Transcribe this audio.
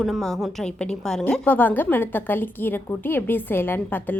குணமாகும். ட்ரை பண்ணி பாருங்கள். இப்போ வாங்க மணத்தக்காளி கீரை கூட்டி எப்படி செய்யலான்னு பார்த்துடலாம்.